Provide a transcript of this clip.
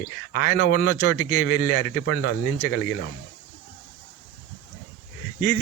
ఆయన ఉన్న చోటికి వెళ్ళి అరటిపండు అందించగలిగినాము. ఇది.